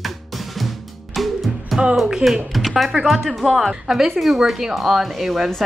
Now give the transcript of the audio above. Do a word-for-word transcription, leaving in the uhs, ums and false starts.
Oh, okay. I forgot to vlog. I'm basically working on a website.